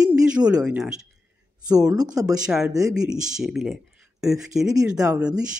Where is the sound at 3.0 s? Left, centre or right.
Centre.